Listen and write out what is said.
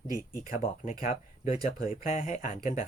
The Ickabog นะครับ โดยจะเผยแพร่ให้อ่านกันแบบ